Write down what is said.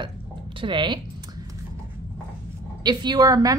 Today. If you are a member